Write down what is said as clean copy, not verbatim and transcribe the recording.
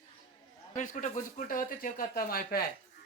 పిలుచుకుంటే గుంజుకుంటూ పోతే చెవికొస్తాం అయిపోయాయి.